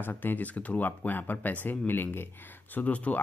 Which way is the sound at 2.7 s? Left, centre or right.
Left.